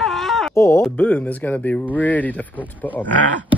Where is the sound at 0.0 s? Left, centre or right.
Centre.